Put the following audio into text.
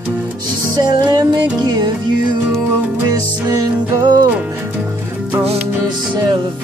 She said, let me give you a whistling go on this elevator.